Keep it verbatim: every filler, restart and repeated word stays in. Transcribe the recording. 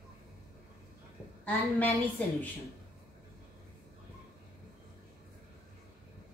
And many solution.